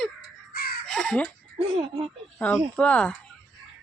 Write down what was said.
அப்பா.